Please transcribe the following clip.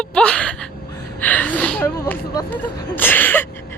밟아봤어. 나 살짝.